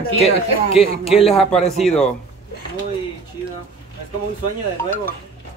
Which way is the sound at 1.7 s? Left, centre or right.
Centre.